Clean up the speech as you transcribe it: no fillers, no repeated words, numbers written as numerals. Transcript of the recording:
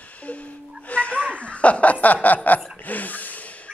Una cosa.